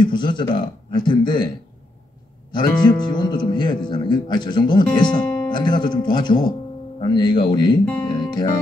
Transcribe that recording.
부서져라 할 텐데 다른 지역 지원도 좀 해야 되잖아요. 아, 저 정도면 됐어. 딴 데 가서 좀 도와줘. 라는 얘기가 우리 계양.